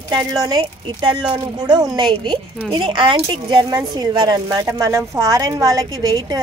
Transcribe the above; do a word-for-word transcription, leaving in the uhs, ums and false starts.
ఇత్తడిలోనే ఇత్తడిలోను కూడా ఉన్నాయి ఇవి. ఇది antique German silver అన్నమాట. మనం ఫారెన్ వాళ్ళకి వెయిట్.